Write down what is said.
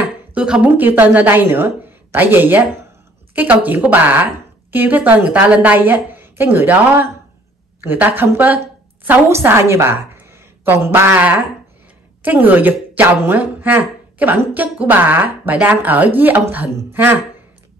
Tôi không muốn kêu tên ra đây nữa, tại vì á cái câu chuyện của bà á, kêu cái tên người ta lên đây á, cái người đó người ta không có xấu xa như bà. Còn bà á, cái người giật chồng á ha, cái bản chất của bà á, bà đang ở với ông Thịnh ha.